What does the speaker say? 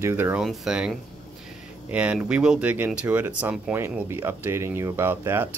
Do their own thing. And we will dig into it at some point, and we'll be updating you about that.